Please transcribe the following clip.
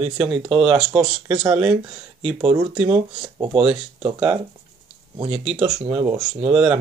Edición y todas las cosas que salen. Y por último, os podéis tocar muñequitos nuevos, 9 de las.